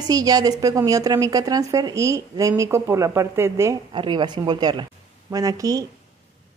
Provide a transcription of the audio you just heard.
Así ya despego mi otra mica transfer y la enmico por la parte de arriba sin voltearla. Bueno, aquí.